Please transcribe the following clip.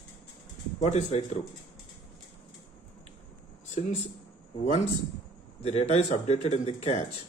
What is writeThrough? Since once the data is updated in the cache,